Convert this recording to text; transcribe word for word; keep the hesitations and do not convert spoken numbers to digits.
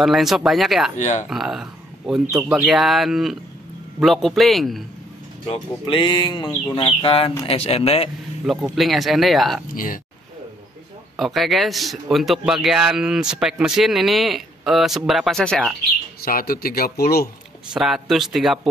Online shop banyak ya? Iya. Uh, untuk bagian blok kupling. Blok kupling menggunakan S N D. Blok kupling S N D ya? Iya. Oke guys, untuk bagian spek mesin ini eh, seberapa cc ya? seratus tiga puluh. seratus tiga puluh.